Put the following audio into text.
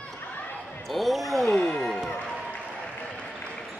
Oh!